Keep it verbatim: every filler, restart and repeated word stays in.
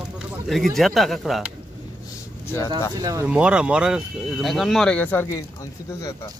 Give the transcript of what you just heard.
এটা কি জেতা কাঁকড়া? মরা মরা এখন মরে গেছে আর কি, আনছি তো জেতা।